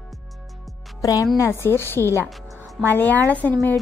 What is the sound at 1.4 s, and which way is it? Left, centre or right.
A woman's voice, left.